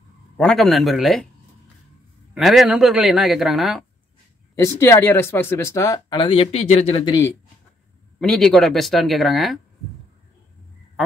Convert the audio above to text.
வணக்கம் நண்பர்களே. நிறைய நண்பர்கள் என்ன கேட்குறாங்கன்னா, ST audio ரெஸ்பாக்ஸ் பெஸ்ட்டாக அல்லது FT003 mini decoder பெஸ்ட்டான்னு கேட்குறாங்க.